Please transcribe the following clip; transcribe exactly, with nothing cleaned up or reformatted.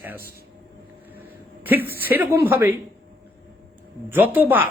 শেষ। ঠিক সেরকমভাবেই যতবার।